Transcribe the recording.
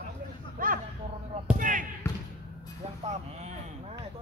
Turun ke lapangan. Yang pam. Nah, itu.